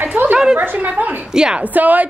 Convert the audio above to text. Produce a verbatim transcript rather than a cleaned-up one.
I told you I'm brushing my pony. Yeah, so I